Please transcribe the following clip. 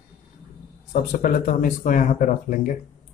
सबसे पहले तो हम इसको यहाँ पे रख लेंगे।